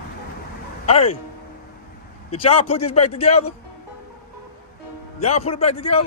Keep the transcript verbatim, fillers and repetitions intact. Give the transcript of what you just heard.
Hey, did y'all put this back together? Y'all put it back together?